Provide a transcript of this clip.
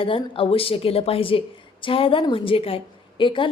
छायादान अवश्य केलं पाहिजे. छायादान म्हणजे काय? एका